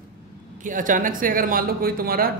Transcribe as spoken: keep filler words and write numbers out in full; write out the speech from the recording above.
कि अचानक से अगर मान लो कोई तुम्हारा।